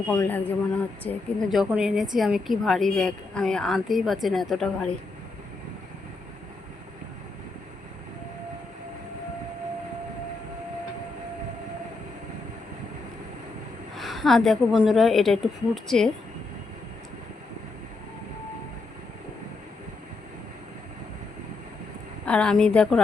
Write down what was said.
কম লাগছে মনে হচ্ছে, কিন্তু যখন এনেছি আমি কি ভারী ব্যাগ, আমি আনতেই পারছি না, এতটা ভারী। আর দেখো বন্ধুরা, এটা একটু ফুটছে। আর আমি দেখো।